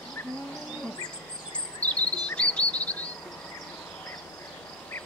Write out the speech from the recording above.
(no speech)